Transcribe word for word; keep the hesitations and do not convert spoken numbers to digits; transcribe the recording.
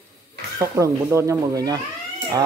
Sóc rừng Buôn Đôn nha mọi người nha. À,